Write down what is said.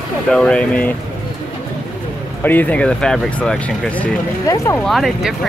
Do Re Mi. What do you think of the fabric selection, Christy? There's a lot of different